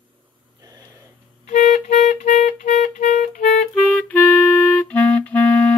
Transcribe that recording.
(no speech)